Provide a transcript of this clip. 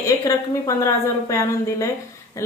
एक रकमी 15,000 रुपये आणून दिले.